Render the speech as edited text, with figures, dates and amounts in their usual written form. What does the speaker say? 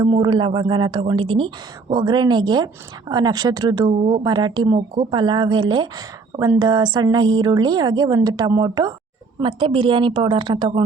3 ಲವಂಗನ ತೊಗೊಂಡಿದ್ದೀನಿ. ಒಗ್ಗರಣೆಗೆ ನಕ್ಷತ್ರದ ಹೂವು, ಮರಾಠಿ ಮೊಗ್ಗು, ಪಲಾವ್ ಎಲೆ, ಒಂದು ಸಣ್ಣ ಈರುಳ್ಳಿ, ಹಾಗೆ ಒಂದು ಟೊಮೊಟೊ ಮತ್ತು ಬಿರಿಯಾನಿ ಪೌಡರ್ನ ತೊಗೊಂಡು.